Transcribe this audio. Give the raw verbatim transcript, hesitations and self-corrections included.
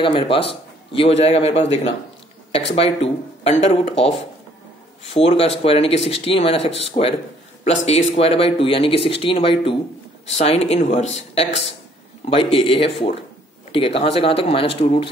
मेरे पास ये हो जाएगा मेरे पास देखना x by two under root of four का स्क्वायर यानी कि sixteen minus x square plus a square by two यानी कि sixteen by two sine inverse x by a a है फोर, ठीक है। कहां से कहां तक, minus two root.